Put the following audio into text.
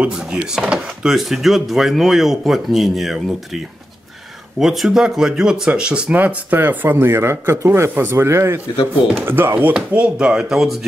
Вот здесь. То есть идет двойное уплотнение внутри. Вот сюда кладется 16-я фанера, которая позволяет... Это пол. Да, вот пол, да, это вот здесь.